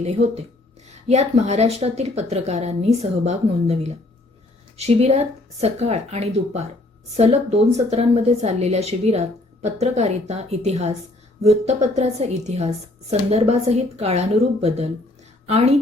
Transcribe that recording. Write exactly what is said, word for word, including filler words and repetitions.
होते. यात महाराष्ट्रातील पत्रकारांनी सहभाग नोंदविला. शिबिरात सकाळ आणि दुपार सलग दोन सत्रांमध्ये चाललेल्या शिबिरात पत्रकारिता इतिहास, वृत्तपत्राचा इतिहास, संदर्भासहित काळानुरूप बदल आणि.